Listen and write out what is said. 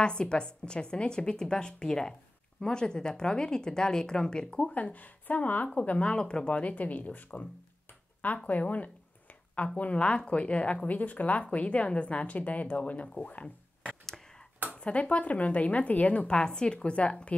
Rasipa će se, neće biti baš pire. Možete da provjerite da li je krompir kuhan samo ako ga malo probodete viljuškom. Ako viljuška lako ide, onda znači da je dovoljno kuhan. Sada je potrebno da imate jednu pasirku za